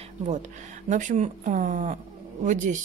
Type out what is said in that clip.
Вот. Ну, в общем, вот здесь.